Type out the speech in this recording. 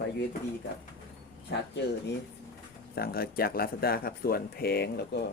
ไฟ USB กับ charger นี้ สั่งจาก Lazada ครับ ส่วนแผงแล้วก็